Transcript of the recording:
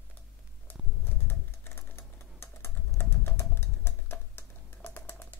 (no speech)